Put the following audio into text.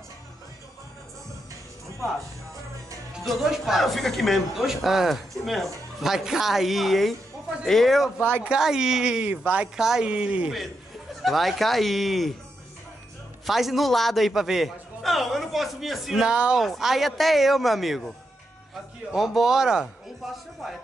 Um passo. Te dou dois passos. Ah, eu fico aqui mesmo. Dois passos. Ah. Aqui mesmo. Vai cair, hein? Vai cair, vai cair. Vai cair. Faz no lado aí pra ver. Não, eu não posso vir assim. Não, aí até eu, meu amigo. Aqui, ó. Vambora. Um passo você vai.